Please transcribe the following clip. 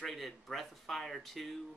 Traded Breath of Fire 2.